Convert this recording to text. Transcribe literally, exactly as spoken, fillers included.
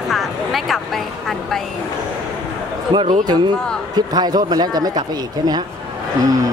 ค่ะ ไม่กลับไปหันไป เมื่อรู้ถึงพิษภัยโทษมันแล้วจะไม่กลับไปอีกใช่ไหมฮะอืม